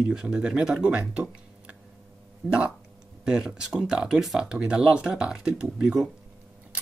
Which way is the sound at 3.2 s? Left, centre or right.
Centre.